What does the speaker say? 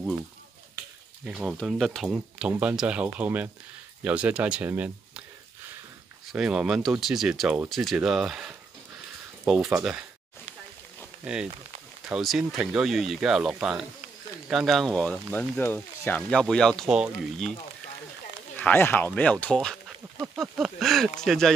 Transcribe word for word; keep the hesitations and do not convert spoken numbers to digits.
我们的同同伴在后后面，有些在前面，所以我们都自己走自己的步伐啊。哎，頭先停咗雨，而家又落翻。剛剛我們就想要不要脫雨衣，還好沒有脫。現在。